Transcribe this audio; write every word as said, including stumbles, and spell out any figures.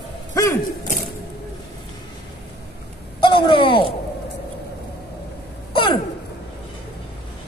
¡Al hombro! ¡Par!